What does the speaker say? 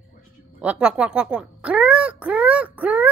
Wak, wak, wak, wak, wak. Krr, krr, krr.